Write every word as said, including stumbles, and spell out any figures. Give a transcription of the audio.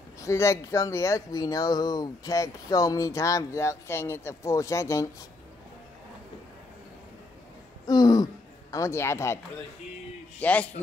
She's like somebody else we know who texts so many times without saying it's a full sentence. Ooh, I want the iPad. Or that he, she Yes, you.